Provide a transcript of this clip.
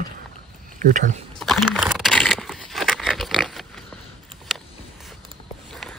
Your turn.